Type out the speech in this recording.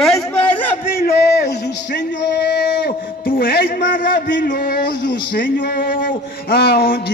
És maravilhoso, Senhor, Tu és maravilhoso, Senhor, aonde